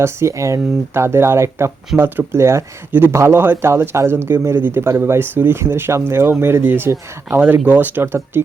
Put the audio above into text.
আছি অ্যান্ড তাদের আর একটা মাত্র প্লেয়ার, যদি ভালো হয় তাহলে চারজনকে মেরে দিতে পারবে ভাই। সুরিকেনের সামনেও মেরে দিয়েছে আমাদের গস্ট, অর্থাৎ।